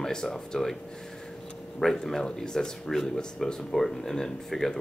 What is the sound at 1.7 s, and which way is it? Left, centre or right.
Speech, centre.